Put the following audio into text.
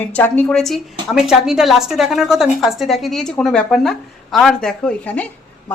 চাটনি করেছি। আমের চাটনিটা লাস্টে দেখানোর কথা, আমি ফার্স্টে দেখিয়ে দিয়েছি, কোনো ব্যাপার না। আর দেখো এখানে।